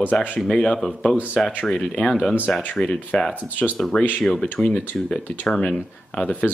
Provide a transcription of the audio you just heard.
Is actually made up of both saturated and unsaturated fats. It's just the ratio between the two that determine the physical.